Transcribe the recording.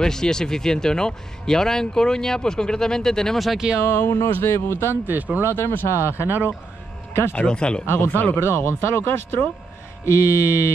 Ver si es eficiente o no. Y ahora en Coruña, pues concretamente tenemos aquí a unos debutantes. Por un lado tenemos a Genaro Castro. A Gonzalo. A Gonzalo, perdón, a Gonzalo Castro. Y